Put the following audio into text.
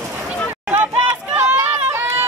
Go Pasco!